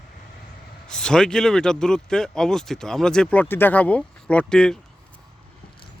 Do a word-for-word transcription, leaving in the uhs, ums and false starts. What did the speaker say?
ছয় কিলোমিটার দূরত্বে অবস্থিত। আমরা যে প্লটটি দেখাবো, প্লটটির।